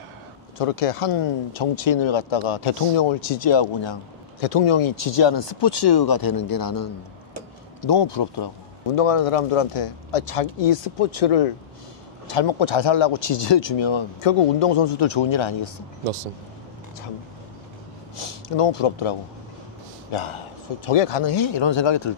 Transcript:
저렇게 한 정치인을 갖다가 대통령을 지지하고 그냥 대통령이 지지하는 스포츠가 되는 게 나는 너무 부럽더라고. 운동하는 사람들한테 이 스포츠를 잘 먹고 잘 살라고 지지해주면 결국 운동선수들 좋은 일 아니겠어? 맞습니다. 참 너무 부럽더라고. 야, 저게 가능해? 이런 생각이 들더라고.